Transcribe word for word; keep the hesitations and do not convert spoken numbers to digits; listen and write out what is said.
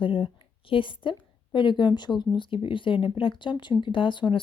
Kestim. Böyle görmüş olduğunuz gibi üzerine bırakacağım. Çünkü daha sonra.